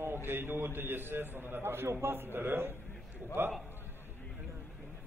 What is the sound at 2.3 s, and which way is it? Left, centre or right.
A man's voice, right.